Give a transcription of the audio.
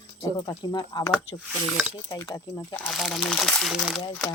দেখো কাকিমার আবার চোখ পড়ে গেছে, তাই কাকিমাকে আবার আমরা এই যে চিড়ে ভাজা।